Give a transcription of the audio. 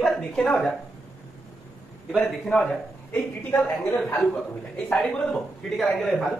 এবারে দেখে নেওয়া যাক এই ক্রিটিক্যাল অ্যাঙ্গেলের ভ্যালু কত হয়ে যায়। এই সাইডে করে দেবো ক্রিটিক্যাল অ্যাঙ্গেলের ভ্যালু।